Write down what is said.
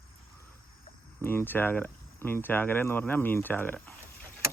മീൻ ചാകര, മീൻ ചാകര എന്ന് പറഞ്ഞാൽ മീൻ ചാകര.